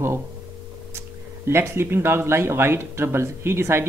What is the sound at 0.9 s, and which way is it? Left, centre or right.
Speech, right.